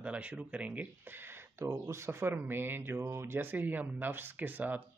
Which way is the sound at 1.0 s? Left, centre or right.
Right.